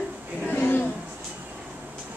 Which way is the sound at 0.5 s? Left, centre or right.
Left.